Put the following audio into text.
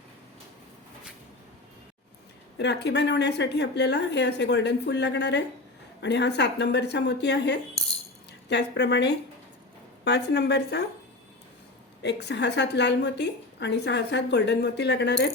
राखी बनवण्यासाठी आपल्याला हे असे गोल्डन फूल लागणार आहे आणि हा 7 नंबरचा मोती आहे. त्याचप्रमाणे 5 नंबरचा एक 6-7 लाल मोती आणि 6-7 गोल्डन मोती लागणार आहेत.